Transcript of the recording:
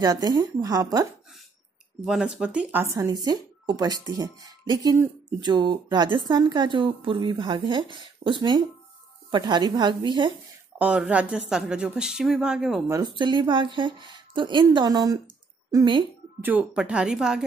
जाते हैं, वहाँ पर वनस्पति आसानी से उपजती है। लेकिन जो राजस्थान का जो पूर्वी भाग है उसमें पठारी भाग भी है और राजस्थान का जो पश्चिमी भाग है वो मरुस्थलीय भाग है। तो इन दोनों में जो पठारी भाग है।